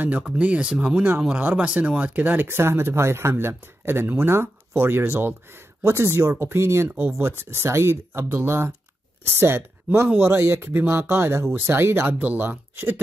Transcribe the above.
أنه بنية اسمها منى عمرها 4 سنوات كذلك ساهمت بهاي الحملة. إذا منى 4 years old. What is your opinion of what سعيد عبد الله said؟ ما هو رأيك بما قاله سعيد عبد الله؟